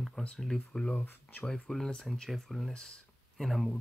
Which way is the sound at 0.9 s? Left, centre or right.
Left.